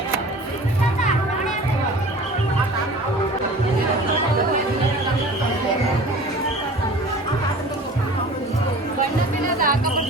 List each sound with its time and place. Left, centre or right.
9.6 s music: right